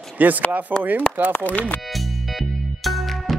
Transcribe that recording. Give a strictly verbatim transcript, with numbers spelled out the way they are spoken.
Yes, clap for him, clap for him.